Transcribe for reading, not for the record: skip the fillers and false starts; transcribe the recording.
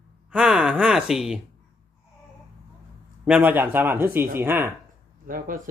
554แม่นว่าอาจารย์สามารถถึง445 แล้วก็